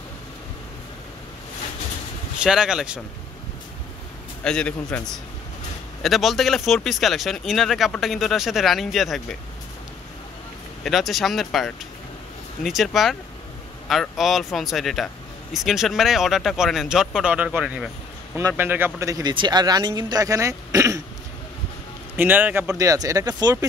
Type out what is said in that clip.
সেরা কালেকশন। এই যে দেখুন ফ্রেন্ডস, এটা বলতে গেলে 4 পিস কালেকশন। ইনারের কাপড়টা কিন্তু এটার সাথে রানিং দেওয়া থাকবে। এটা হচ্ছে সামনের পার্ট, নিচের পার্ট আর all front side. এটা স্ক্রিনশট মেরে অর্ডারটা করে নেন, ঝটপট অর্ডার করে নেবেন। ওনার প্যান্টের কাপড়টা দেখিয়ে দিচ্ছি। আর রানিং কিন্তু এখানে ইনারের কাপড় দেওয়া আছে। এটা একটা 4 পিস।